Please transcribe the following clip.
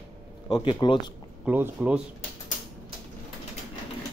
Okay, close, close, close.